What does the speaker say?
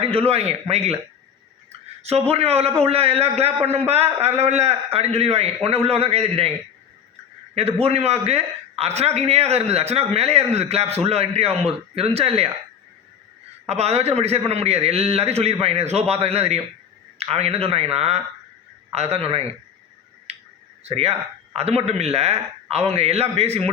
அப்படின்னு சொல்லுவாங்க மைக்கில். ஸோ பூர்ணிமா உள்ளப்போ உள்ள எல்லாம் கிளாப் பண்ணும்பா வேறு லெவலில் அப்படின்னு சொல்லிடுவாங்க. உடனே உள்ளே வந்தால் கை தட்டிட்டாங்க. நேற்று பூர்ணிமாவுக்கு அர்ச்சனாக்கு இணையாக இருந்தது, அர்ச்சனாக்கு மேலேயே இருந்தது கிளாப்ஸ் உள்ள என்ட்ரி ஆகும்போது. இருந்துச்சா இல்லையா? அப்போ அதை வச்சு நம்ம டிசைட் பண்ண முடியாது. எல்லாத்தையும் சொல்லியிருப்பாங்க. ஸோ பார்த்தீங்கன்னா தெரியும் அவங்க என்ன சொன்னாங்கன்னா அதை தான் சொன்னாங்க. சரியா? அது மட்டும் இல்லை, அவங்க எல்லாம் பேசி.